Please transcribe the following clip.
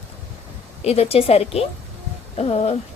ఇది వచ్చేసరికి.